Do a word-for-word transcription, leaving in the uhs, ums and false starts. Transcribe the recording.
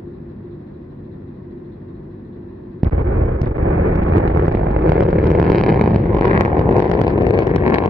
(no speech)